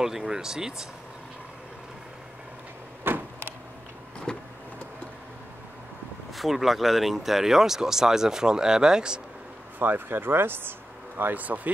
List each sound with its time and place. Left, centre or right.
0.0 s speech: centre
3.1 s power windows: right
4.3 s vehicle: centre
6.3 s speech: centre
9.8 s speech: right
11.1 s speech: right